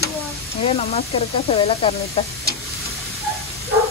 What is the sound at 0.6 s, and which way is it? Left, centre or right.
Speech, left.